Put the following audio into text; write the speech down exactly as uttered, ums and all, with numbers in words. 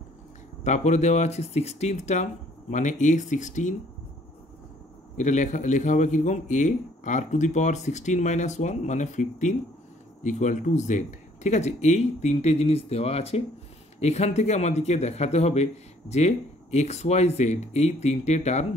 তারপরে দেওয়া আছে সিক্সটিন্থ টার্ম মানে এ সিক্সটিন এটা লেখা লেখা হবে কীরকম a r to the power sixteen minus one মানে fifteen equal to Z ঠিক আছে এই তিনটে জিনিস দেওয়া আছে এখান থেকে আমাদেরকে দেখাতে হবে যে x Y Z এই তিনটে টার্ম।